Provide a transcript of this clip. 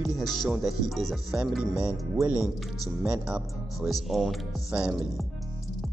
Has shown that he is a family man willing to man up for his own family.